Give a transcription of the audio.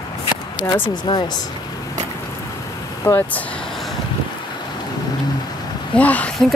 Yeah, this thing's nice. But yeah, I think